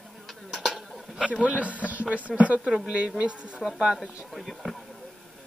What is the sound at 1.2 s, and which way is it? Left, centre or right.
A man's voice, right.